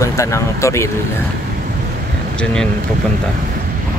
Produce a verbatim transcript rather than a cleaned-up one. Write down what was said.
Punta ng Toril. Ayan, dyan yun pupunta.